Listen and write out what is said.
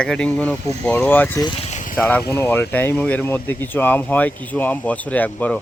প্যাকেটিংগুলো খুব বড় আছে, চারাগুলো অল টাইমও এর মধ্যে কিছু আম হয়, কিছু আম বছরে একবারও।